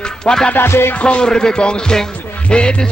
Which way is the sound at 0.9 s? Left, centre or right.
Left.